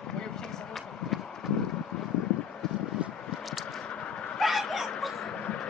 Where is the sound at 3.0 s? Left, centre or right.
Right.